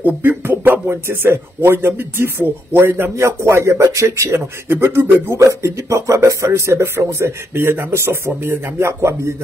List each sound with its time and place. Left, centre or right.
0.0 s speech: right
3.3 s speech: right